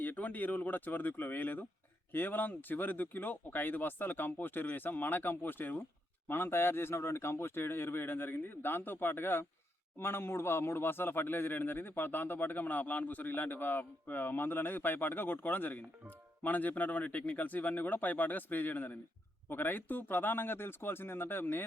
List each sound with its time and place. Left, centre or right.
0.0 s a man's voice: left